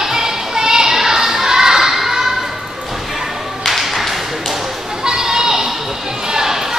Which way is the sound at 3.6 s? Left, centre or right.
Centre.